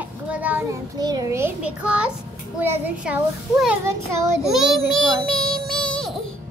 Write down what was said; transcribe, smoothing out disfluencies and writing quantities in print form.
Go down and play the rain because who doesn't shower? Who haven't showered the day before? Me.